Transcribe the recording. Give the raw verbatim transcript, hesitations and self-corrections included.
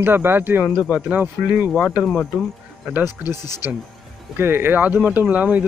இந்த பேட்டரி வந்து பார்த்தீங்கன்னா ஃபுல்லி வாட்டர் மற்றும் dust resistant. Okay, அது மட்டும் இல்லாமல் இது.